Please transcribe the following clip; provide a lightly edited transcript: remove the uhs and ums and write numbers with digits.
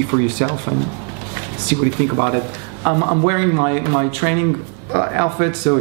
For yourself and see what you think about it. I'm wearing my training outfit, so.